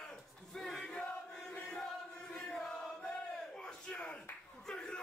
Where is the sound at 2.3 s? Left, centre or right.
Centre.